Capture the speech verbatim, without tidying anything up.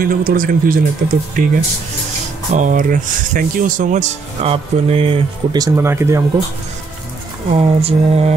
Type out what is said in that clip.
लोगों को थोड़ा सा कन्फ्यूजन रहता है, तो ठीक है। और thank you so much, आपने कोटेशन बना के दिया हमको। और।